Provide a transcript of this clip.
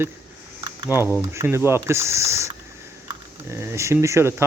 Mahvolmuş. Şimdi bu akış şimdi şöyle.